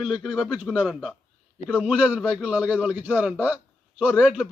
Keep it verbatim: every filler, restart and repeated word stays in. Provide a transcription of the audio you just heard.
వీళ్ళు ఇక్కడికి రప్పించుకున్నారంట. ఇక్కడ మూసేసిన ఫ్యాక్టరీలు నాలుగైదు వాళ్ళకి ఇచ్చినారంట. సో రేట్లు.